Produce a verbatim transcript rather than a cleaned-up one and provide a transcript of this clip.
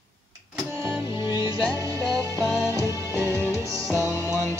Memories and I'll find that there is someone.